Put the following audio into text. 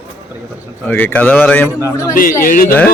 Okay, കഥ പറയും.